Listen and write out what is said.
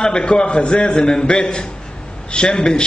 בכוח הזה זה מ"ב שם.